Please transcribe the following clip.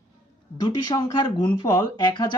দুটি সংখ্যার গুণফল 1000।